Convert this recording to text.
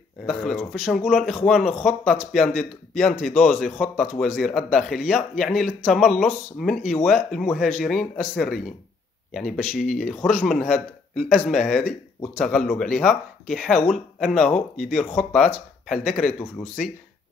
دخلتهم. فاش نقولوا الاخوان خطه بيانتيدوزي، خطه وزير الداخلية، يعني للتملص من ايواء المهاجرين السريين، يعني باش يخرج من هاد الأزمة هذه والتغلب عليها كيحاول انه يدير خطات بحال decreto flussi.